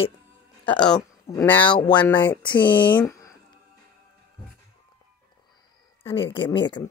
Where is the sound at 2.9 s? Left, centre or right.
Centre.